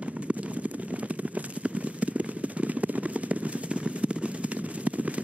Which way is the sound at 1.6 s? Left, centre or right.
Right.